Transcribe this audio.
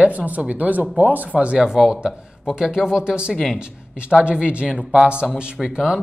Epsilon sobre 2 eu posso fazer a volta, porque aqui eu vou ter o seguinte, está dividindo, passa multiplicando.